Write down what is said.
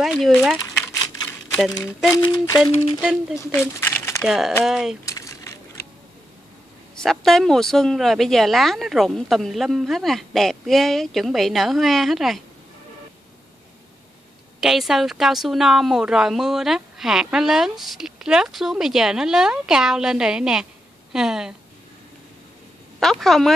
Quá vui quá. Tinh tinh tinh tinh tinh tinh. Trời ơi. Sắp tới mùa xuân rồi, bây giờ lá nó rụng tùm lum hết à, đẹp ghê, chuẩn bị nở hoa hết rồi. Cây cao su non mùa rồi mưa đó, hạt nó lớn rớt xuống, bây giờ nó lớn cao lên rồi nè. À. Tóc không á.